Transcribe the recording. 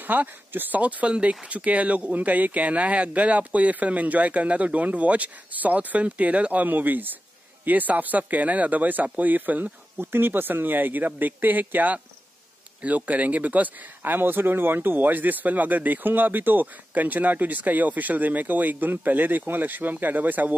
हाँ, जो south film देख चुके हैं लोग उनका ये कहना है अगर आपको ये फिल्म एंजॉय करना है तो don't watch south film trailer और मूवीज, ये साफ साफ कहना है, अदरवाइज आपको ये फिल्म उतनी पसंद नहीं आएगी। तो अब देखते हैं क्या लोग करेंगे, because I am also don't want to watch this film. अगर देखूंगा अभी तो कंचना 2 जिसका ये ऑफिशियल रीमेक है वो एक दिन पहले देखूंगा लक्ष्मी बम के, अदरवाइज I.